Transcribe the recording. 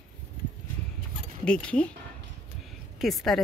देखिए किस तरह।